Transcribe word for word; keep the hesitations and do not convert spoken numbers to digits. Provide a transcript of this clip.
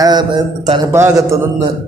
തലഭാഗത്ത് നിന്ന്.